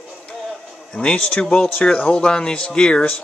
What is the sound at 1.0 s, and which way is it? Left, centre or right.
Speech, left.